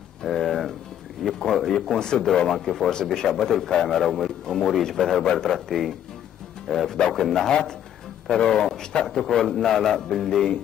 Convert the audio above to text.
Jikkonsidrawhom anki forsi biex jaqbad il-kamera u jmur jiġbed erba' ritratti f'dawk in-naħat, però xtaqt ukoll nagħlaq billi.